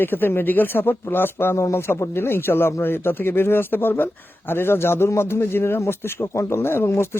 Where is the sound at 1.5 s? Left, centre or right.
Left.